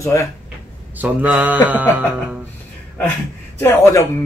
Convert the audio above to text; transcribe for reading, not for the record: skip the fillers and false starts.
水啊？信啦。即係我就唔。